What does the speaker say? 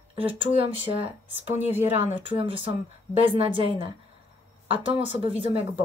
Że czują się sponiewierane, czują, że są beznadziejne, a tą osobę widzą jak Boga.